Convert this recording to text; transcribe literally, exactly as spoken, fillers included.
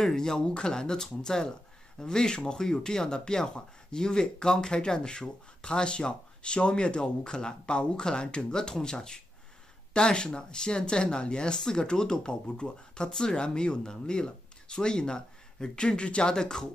人家乌克兰的存在了。为什么会有这样的变化？因为刚开战的时候，他想消灭掉乌克兰，把乌克兰整个吞下去。但是呢，现在呢，连四个州都保不住，他自然没有能力了。所以呢，政治家的口。